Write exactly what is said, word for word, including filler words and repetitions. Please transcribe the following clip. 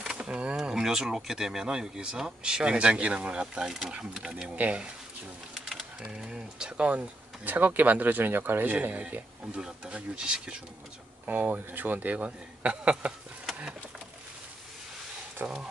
음. 음료수를 놓게 되면은 여기서 시원해지게. 냉장 기능을 갖다 이걸 합니다. 냉온 예. 기능을 갖다가. 음, 차가운 예. 차갑게 만들어주는 역할을 해주네요, 예, 예. 이게. 온도를 갖다가 유지시켜 주는 거죠. 어, 좋은데 이건. 예. 또.